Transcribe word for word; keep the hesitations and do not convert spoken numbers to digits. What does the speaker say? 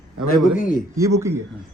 नहीं, बुकिंग ही। ये बुकिंग है।